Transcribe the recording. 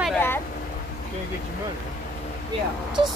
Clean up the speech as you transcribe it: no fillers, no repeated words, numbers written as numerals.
My dad. Can't get your money. Yeah. Just.